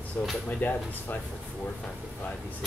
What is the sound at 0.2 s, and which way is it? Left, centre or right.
Speech, left.